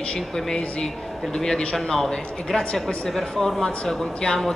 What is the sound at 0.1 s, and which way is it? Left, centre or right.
A man's voice, left.